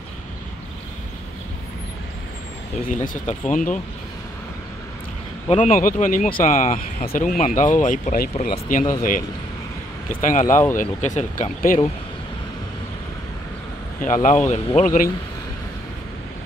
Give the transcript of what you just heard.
Se ve silencio hasta el fondo. Bueno, nosotros venimos a hacer un mandado ahí por las tiendas que están al lado de lo que es el Campero, al lado del Walgreens.